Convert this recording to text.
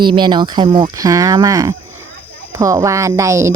ที่แม่น้องไข่มุกหามา เพราะว่าได้